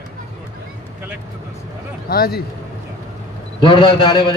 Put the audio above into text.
हाँ जी, जोरदार ताली।